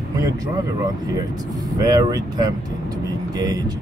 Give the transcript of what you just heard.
When you drive around here, it's very tempting to be engaged.